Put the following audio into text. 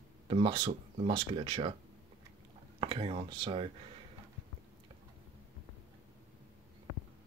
The musculature going on. So.